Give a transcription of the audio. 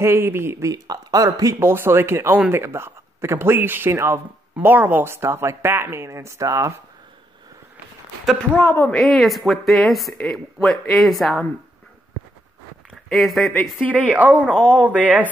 Pay the other people so they can own the completion of Marvel stuff like Batman and stuff. The problem is with this, is they own all this.